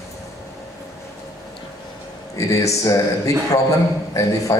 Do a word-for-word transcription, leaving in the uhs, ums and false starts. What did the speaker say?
It is a big problem, and if I